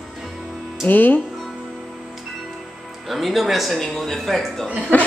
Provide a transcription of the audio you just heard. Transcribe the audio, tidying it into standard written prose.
¿Y? A mí no me hace ningún efecto.